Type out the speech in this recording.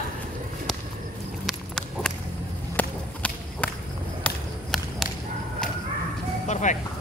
Perfect.